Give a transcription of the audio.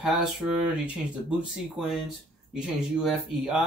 Password, you change the boot sequence, you change UEFI.